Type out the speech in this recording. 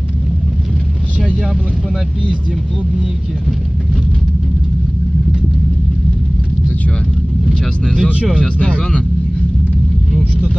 Ща яблок понапиздим, клубники. Ты чё, частная зона? Ну что.